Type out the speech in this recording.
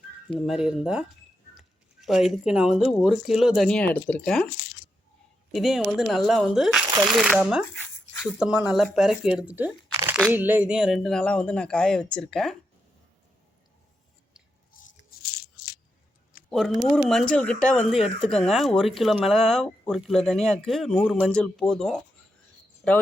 இந்த மாதிரி இருந்தால் இப்போ இதுக்கு நான் வந்து 1 கிலோ தனியா எடுத்திருக்கேன். இதையும் வந்து நல்லா வந்து கல் இல்லாமல் சுத்தமாக நல்லா பெரக்கி எடுத்துகிட்டு வெயிலில் இதையும் 2 நாளாக வந்து நான் காய வச்சுருக்கேன். ஒரு 100 மஞ்சள் கிட்ட வந்து எடுத்துக்கோங்க. 1 கிலோ மிளகா 1 கிலோ தனியாவுக்கு 100 மஞ்சள் போதும்.